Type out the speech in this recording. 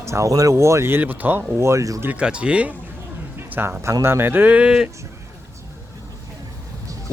자, 오늘 5월 2일부터 5월 6일까지 자, 박람회를.